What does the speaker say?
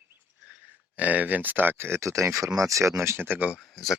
Więc tak, tutaj informacja odnośnie tego.